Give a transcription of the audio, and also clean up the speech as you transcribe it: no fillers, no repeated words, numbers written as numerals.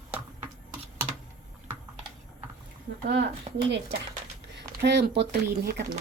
แล้วก็นี่เลยจ้ะ เพิ่มโปรตีนให้กับน้